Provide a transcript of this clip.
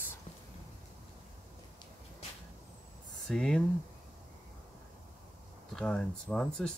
10, 23.